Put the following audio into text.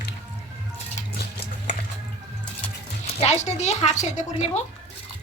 রাইসটা দিয়ে হাফ সেদ্ধ করে নেব।